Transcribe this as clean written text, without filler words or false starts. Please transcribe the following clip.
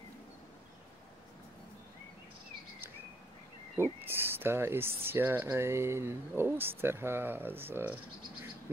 Ups, da ist ja ein Osterhase.